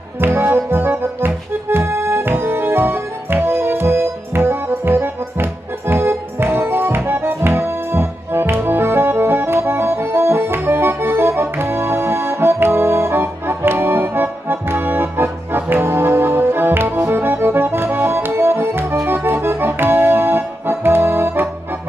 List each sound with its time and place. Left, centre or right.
0.2 s music: right
17.1 s accordion: right